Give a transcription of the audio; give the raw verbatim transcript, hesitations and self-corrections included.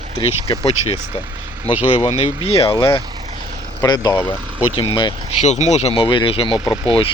Трішки почисте. Можливо, не вб'є, але придаве. Потім ми, що зможемо, виріжемо прополочну.